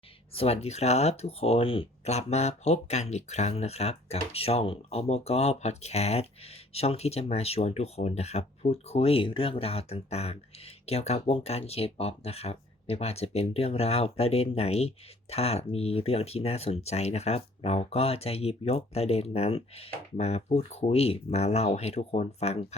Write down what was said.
สวัสดีครับทุกคนกลับมาพบกันอีกครั้งนะครับกับช่องอมกพอดแคสต์ช่องที่จะมาชวนทุกคนนะครับพูดคุยเรื่องราวต่างๆเกี่ยวกับวงการ K-POP นะครับไม่ว่าจะเป็นเรื่องราวประเด็นไหนถ้ามีเรื่องที่น่าสนใจนะครับเราก็จะหยิบยกประเด็นนั้น มาพูดคุยมาเล่าให้ทุกคนฟัง